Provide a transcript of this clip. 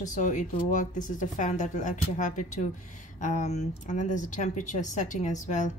So it will work. This is the fan that will actually help it to, and then there's a temperature setting as well.